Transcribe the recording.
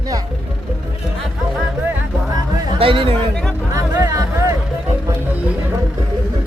เนี่ย ได้ที่หนึ่ง